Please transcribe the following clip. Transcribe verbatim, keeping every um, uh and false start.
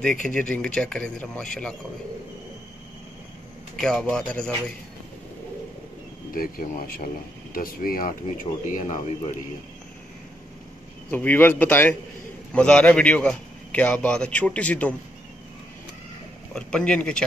देखें जी, ring check करें जरा, माशाल्लाह आंखों में क्या बात है रजा भाई। देखे माशाल्लाह, दसवीं आठवीं छोटी है, नौवीं बड़ी है। तो व्यूअर्स बताएं, मज़ा आ रहा है वीडियो का? क्या बात है, छोटी सी दुम और पंजे इनके।